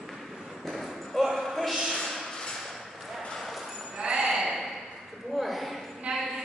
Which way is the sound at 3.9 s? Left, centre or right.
Centre.